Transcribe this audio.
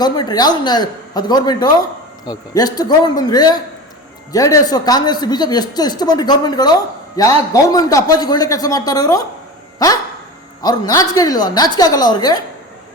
Government ಯಾವ್ದು ಅದು government? ಎಷ್ಟು ಗೌರ್ಮೆಂಟ್ ಬಂದ್ರಿ? JDS, Congress, BJP, ಎಷ್ಟು ಎಷ್ಟು ಬಂದ್ರಿ ಗೌರ್ಮೆಂಟ್ಗಳು? ಯಾವ ಗೌರ್ಮೆಂಟ್ ಅಪ್ಪಾಜಿಗೆ ಒಳ್ಳೆ ಕೆಲಸ ಮಾಡ್ತಾರೆ ಇವರು? ಹಾಂ, ಅವ್ರು ನಾಚಿಕೆ ಇಲ್ವಾ? ನಾಚಿಕೆ ಆಗಲ್ಲ ಅವ್ರಿಗೆ?